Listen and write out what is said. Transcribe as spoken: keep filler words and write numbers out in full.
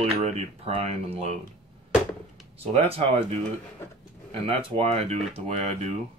Ready to prime and load. So that's how I do it, and that's why I do it the way I do.